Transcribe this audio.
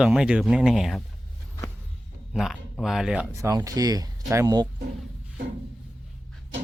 รื่องไม่เดิมแน่ๆครับ น่ะว่าแล้ว2K สายมุก